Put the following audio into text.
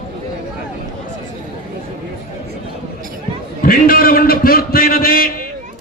రెండో రౌండ్ పూర్తయినది.